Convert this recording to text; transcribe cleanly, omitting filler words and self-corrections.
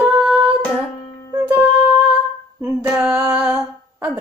Да, да, да.